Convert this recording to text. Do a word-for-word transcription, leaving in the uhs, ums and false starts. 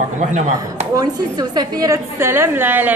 معكم وإحنا معكم. ونسيتو سفيرة السلام العالمي.